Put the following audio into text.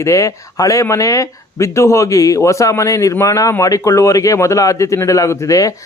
ಹಳೆ ಮನೆ ಬಿದ್ದು ಹೋಗಿ ಹೊಸ ಮನೆ ನಿರ್ಮಾಣ ಮಾಡಿಕೊಳ್ಳುವವರಿಗೆ ಮೊದಲ ಆದ್ಯತೆ ನೀಡಲಾಗುತ್ತಿದೆ.